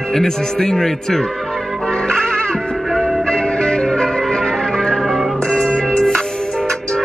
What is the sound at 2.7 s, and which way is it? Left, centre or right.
Music, centre.